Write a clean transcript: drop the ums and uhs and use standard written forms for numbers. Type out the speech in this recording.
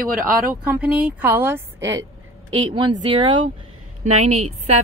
Wood Auto Company. Call us at 810-987.